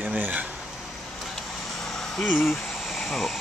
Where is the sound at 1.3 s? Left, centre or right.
Centre.